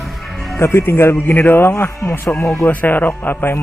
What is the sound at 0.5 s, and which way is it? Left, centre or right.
Speech, left.